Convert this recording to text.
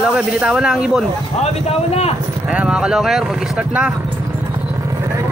Kalonger, binitawan na ang ibon. Oh, bitawan na. Ayan mga kalonger, mag-start na.